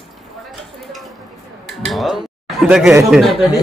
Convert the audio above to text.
ଦେଖେ।